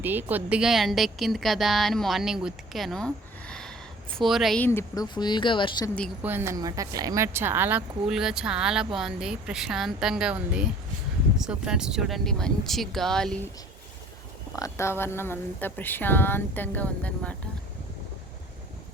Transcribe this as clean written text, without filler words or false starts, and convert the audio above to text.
కొద్దిగా ఎండ ఎక్కింది కదా అని మార్నింగ్ ఉతికాను. 4 అయ్యింది ఇప్పుడు. ఫుల్గా వర్షం దిగిపోయిందనమాట. క్లైమేట్ చాలా కూల్గా చాలా బాగుంది, ప్రశాంతంగా ఉంది. సో ఫ్రెండ్స్ చూడండి, మంచి గాలి, వాతావరణం అంతా ప్రశాంతంగా ఉందన్నమాట.